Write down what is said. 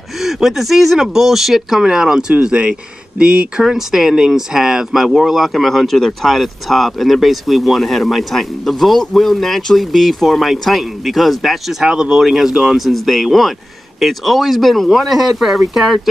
With the season of bullshit coming out on Tuesday, the current standings have my Warlock and my Hunter, they're tied at the top, and they're basically one ahead of my Titan. The vote will naturally be for my Titan, because that's just how the voting has gone since day one. It's always been one ahead for every character.